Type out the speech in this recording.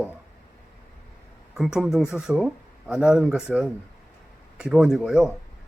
금품등 수수 안 하는 것은 기본이고요.